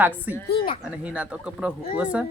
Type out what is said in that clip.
સાક્ષી અને હિના તો કપડો હુકવે છે.